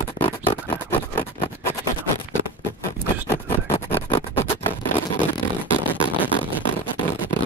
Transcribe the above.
Pictures in the now, so, you know, just do the thing.